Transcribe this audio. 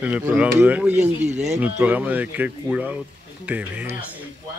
En el programa de, En vivo y en directo. En el programa de Qué Curado Te Ves.